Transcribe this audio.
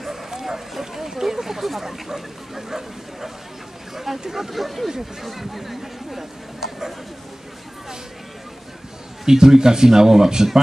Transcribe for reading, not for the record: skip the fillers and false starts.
I trójka finałowa przed